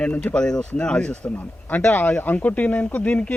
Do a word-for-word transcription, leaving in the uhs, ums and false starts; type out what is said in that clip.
నుంచి పదహైదు వస్తుందని ఆశిస్తున్నాను. అంటే ఆ అంకుర్ టీ నైన్కు దీనికి.